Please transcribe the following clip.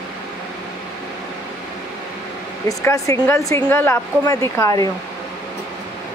इसका single single आपको मैं दिखा रही हूँ।